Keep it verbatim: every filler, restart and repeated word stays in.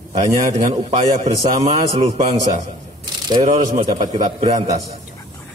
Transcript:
Hanya dengan upaya bersama seluruh bangsa, terorisme dapat kita berantas.